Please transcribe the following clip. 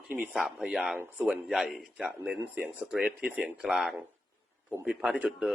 ที่มีสามพยางค์ส่วนใหญ่จะเน้นเสียง stress ที่เสียงกลาง ผมผิดพลาดที่จุดเดิม